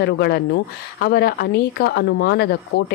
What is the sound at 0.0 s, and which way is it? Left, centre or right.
A woman's voice, left.